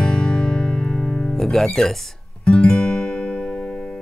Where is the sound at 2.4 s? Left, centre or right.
Left.